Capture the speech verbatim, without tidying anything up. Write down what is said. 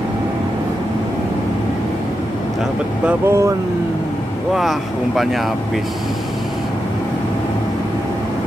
Dapat babon. Wah, umpannya habis.